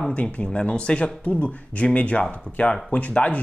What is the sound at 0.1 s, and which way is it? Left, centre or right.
Speech, left.